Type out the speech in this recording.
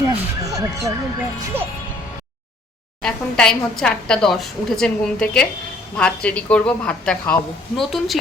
এখন টাইম হচ্ছে 8:10, উঠেছেন ঘুম থেকে, ভাত রেডি করব, ভাতটা খাওয়াবো। নতুন।